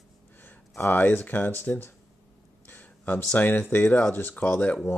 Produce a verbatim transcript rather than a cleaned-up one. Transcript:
I is a constant. Um, sine of theta, I'll just call that one.